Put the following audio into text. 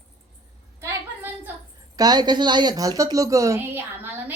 काय पण म्हणतो. काय कशाला आई घालतात लोक. नाही, आम्हाला नाही.